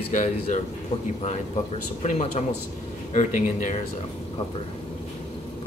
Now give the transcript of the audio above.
These guys, these are porcupine puffers. So pretty much almost everything in there is a puffer.